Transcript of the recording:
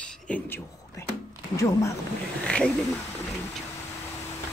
اینجا خوبه، اینجا مقبوله، خیلی مقبوله اینجا.